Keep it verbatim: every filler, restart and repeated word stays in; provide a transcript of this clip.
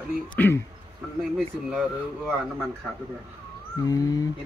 นี่ มันไม่ไม่ซึมแล้วหรือว่าน้ำมันขาดหรือเปล่า อืม